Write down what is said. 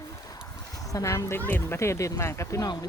สนามเด็กเล่นประเทศเดนมาร์กกับพี่น้อง